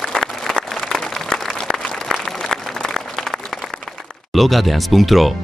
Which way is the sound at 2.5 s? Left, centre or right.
Centre.